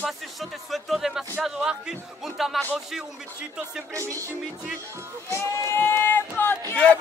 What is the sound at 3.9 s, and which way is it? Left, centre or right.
Music, right.